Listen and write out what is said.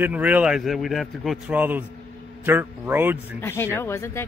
Didn't realize that we'd have to go through all those dirt roads and shit. I know, wasn't that